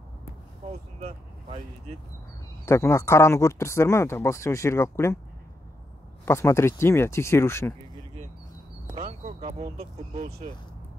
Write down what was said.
Маусымда Парижде. Так, мына қараны көріп тұрсыздар ма? Так, басқа жерге алып келемін. Посмотреть деймін, иә, тексеру үшін. Келген франко габондық футболшы.